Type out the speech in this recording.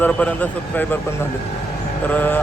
हजारपर्यंत सबस्क्रायबर पण झाले. तर.